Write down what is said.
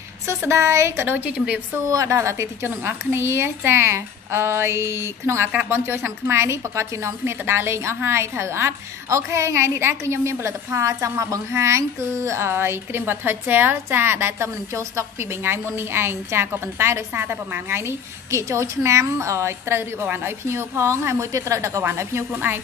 សួស្តីក៏ដូចជាជម្រាបសួរដល់អតិថិជនទាំងអស់គ្នាចាអើយក្នុងឱកាសបុណ្យចូលឆ្នាំខ្មែរនេះប្រកាសជានាំគ្នាទៅដើរលេងអស់ហើយត្រូវអត់? OK ថ្ងៃនេះដែរគឺខ្ញុំមានផលិតផលចង់មកបង្ហាញគឺអើយ Cream Water Gel ចាដែលទៅនឹងចូលស្តុកពី3ថ្ងៃមុននេះឯងចាក៏ប៉ុន្តែដោយសារតែប្រហែលថ្ងៃនេះគៀកចូលឆ្នាំត្រូវរៀបអីវ៉ាន់ឲ្យភ្ញៀវផងហើយមួយទៀតត្រូវដឹកអីវ៉ាន់ឲ្យភ្ញៀវខ្លួនឯង។